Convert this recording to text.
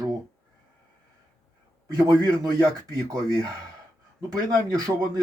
Ймовірно, як пікові. Ну, принаймні, що вони.